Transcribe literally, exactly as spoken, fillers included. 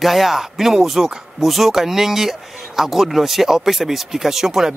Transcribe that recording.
Gaillard, bino bozoyoka bozoyoka ndenge agro donancier aopesa baexplication mpona.